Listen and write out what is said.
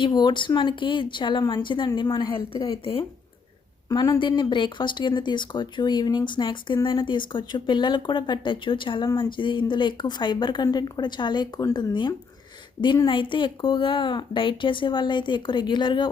ఈ ఓట్స్ మనకి చాలా మంచిదండి మన హెల్త్కి అయితే. మనం దీన్ని బ్రేక్ఫాస్ట్ కింద తీసుకోవచ్చు, ఈవినింగ్ స్నాక్స్ కింద అయినా తీసుకోవచ్చు, పిల్లలకు కూడా పెట్టచ్చు, చాలా మంచిది. ఇందులో ఎక్కువ ఫైబర్ కంటెంట్ కూడా చాలా ఎక్కువ ఉంటుంది. దీనిని అయితే ఎక్కువగా డైట్ చేసే వాళ్ళు అయితే ఎక్కువ రెగ్యులర్గా.